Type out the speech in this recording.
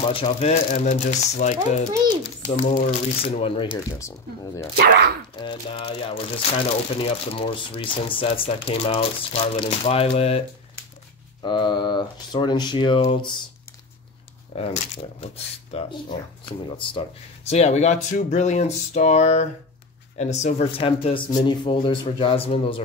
Much of it, and then just like the more recent one right here, Justin. There they are. And yeah, we're just kind of opening up the most recent sets that came out: Scarlet and Violet, Sword and Shields, and yeah, what's that? Oh, something got stuck. So yeah, we got two Brilliant Star and a Silver Tempest mini folders for Jasmine. Those are